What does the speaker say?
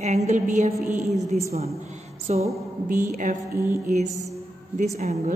Angle BFE is this one. So BFE is this angle.